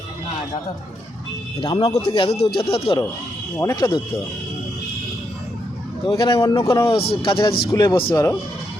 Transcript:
না, যাতায়াত করি। রামনগর থেকে এত দূর যাতায়াত করো, অনেকটা দূর তো। তো ওইখানে অন্য কোনো কাছাকাছি স্কুলে বসতে পারো।